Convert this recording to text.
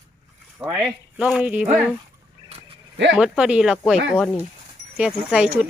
ถอย ลองดีๆเบิ่ง หมดพอดีละกล้วยก่อนนี่ เสียสิใส่ชุด